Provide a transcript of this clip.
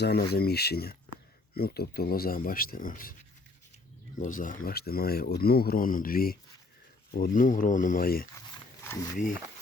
На заміщення. Ну, тобто лоза, бачите, ось. Лоза, бачите, має одну грону, дві. Одну грону має, дві.